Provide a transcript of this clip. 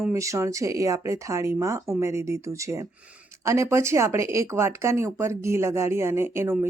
મિશ્રણ છે એ આપણે થાળીમાં ઉમેરી દીધું છે અને પછી આપણે એક વાટકાની ઉપર ઘી લગાડી અને એનું